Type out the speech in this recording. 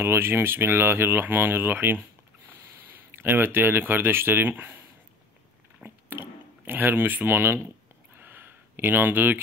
Bismillahirrahmanirrahim. Evet değerli kardeşlerim, her Müslümanın inandığı